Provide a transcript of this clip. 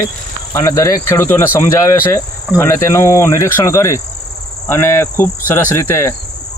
અને દરેક ખેડૂતોને સમજાવે છે અને તેનું નિરીક્ષણ કરી અને ખૂબ સરસ રીતે.